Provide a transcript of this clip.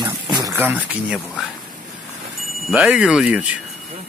В Варгановке не было. Да, Игорь Владимирович?